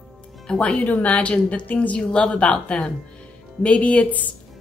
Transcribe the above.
I want you to imagine the things you love about them. Maybe it's